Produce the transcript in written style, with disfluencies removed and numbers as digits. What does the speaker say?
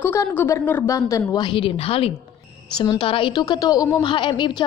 Dilakukan Gubernur Banten Wahidin Halim. Sementara itu, Ketua Umum HMI.